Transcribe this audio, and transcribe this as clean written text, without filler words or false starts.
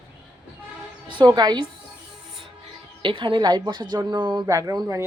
So guys, এখানে live বসার জন্য ব্যাকগ্রাউন্ড বানিয়ে।